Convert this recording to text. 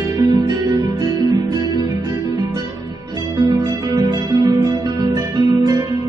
(no speech)